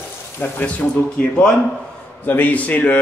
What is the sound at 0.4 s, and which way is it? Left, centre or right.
Speech, left.